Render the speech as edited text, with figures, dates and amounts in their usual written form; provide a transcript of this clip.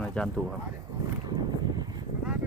อาจารย์ตู่ครับ